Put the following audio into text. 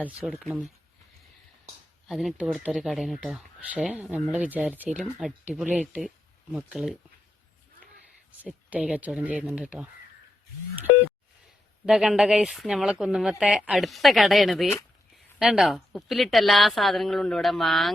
സാധിച്ചു കൊടുക്കണമെന്ന് അതിനിട്ട് കൊടുത്തൊരു കടയാണ് കേട്ടോ. പക്ഷേ നമ്മൾ വിചാരിച്ചതിലും അടിപൊളിയായിട്ട് മക്കൾ സെറ്റായി കച്ചവടം ചെയ്യുന്നുണ്ട് കേട്ടോ. ഇതാ കണ്ട ഗൈസ്, നമ്മളെ കുന്നുമ്മത്തെ അടുത്ത കടയാണിത്. കണ്ടോ, ഉപ്പിലിട്ട എല്ലാ സാധനങ്ങളും ഉണ്ട് ഇവിടെ. മാങ്ങ.